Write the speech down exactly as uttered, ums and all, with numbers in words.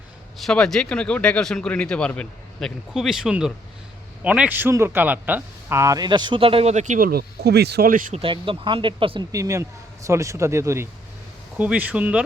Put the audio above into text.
সবাই যে কোনো কেউ ডেকোরেশন করে নিতে পারবেন। দেখেন খুবই সুন্দর, অনেক সুন্দর কালারটা। আর এটা সুতাটার কথা কি বলবো, খুবই সলিড সুতা, একদম hundred percent premium solid সুতা দিয়ে তৈরি, খুবই সুন্দর।